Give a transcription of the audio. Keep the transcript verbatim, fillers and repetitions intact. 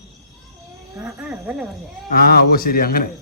ആ ആ അതല്ല പറഞ്ഞത്. ആ, ഓ ശരി, അങ്ങനെ.